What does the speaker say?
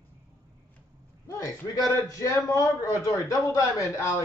Nice. We got a gem, oh, sorry, double diamond Alex.